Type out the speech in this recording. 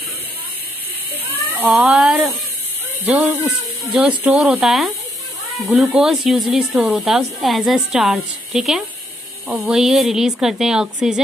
और जो स्टोर होता है glucose usually store होता है as a starch, ठीक है, और वही ये रिलीज करते हैं ऑक्सीजन।